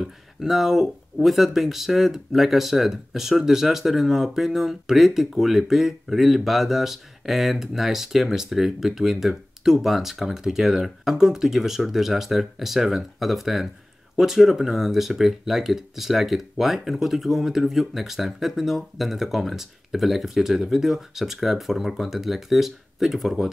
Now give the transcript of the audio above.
Now, with that being said, like I said, A Sure Disaster in my opinion, pretty cool EP, really badass and nice chemistry between the two bands coming together. I'm going to give A Sure Disaster a 7 out of 10. What's your opinion on this EP? Like it, dislike it, why, and what do you want me to review next time? Let me know down in the comments. Leave a like if you enjoyed the video, subscribe for more content like this. Thank you for watching.